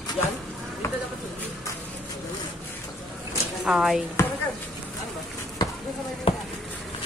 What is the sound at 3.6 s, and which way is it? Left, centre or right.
Speech, centre.